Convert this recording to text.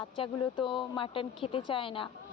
বাচ্চাগুলো তো মাটন খেতে চায় না।